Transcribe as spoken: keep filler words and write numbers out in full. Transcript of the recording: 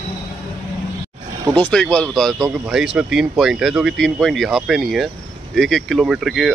तो दोस्तों एक बात बता देता हूँ कि भाई इसमें तीन पॉइंट है, जो कि तीन पॉइंट यहाँ पे नहीं है, एक एक किलोमीटर के।